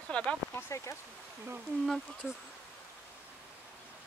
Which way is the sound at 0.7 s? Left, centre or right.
Left.